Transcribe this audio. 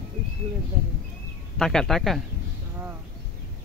টাকা টাকা। হ্যাঁ।